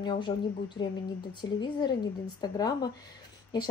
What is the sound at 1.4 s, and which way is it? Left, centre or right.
Speech, centre.